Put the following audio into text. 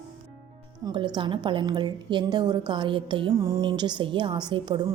உங்களுக்கான பலன்கள்: எந்த ஒரு காரியத்தையும் முன்னின்று செய்ய ஆசைப்படும்.